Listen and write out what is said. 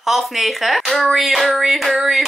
8:30. Hurry, hurry, hurry,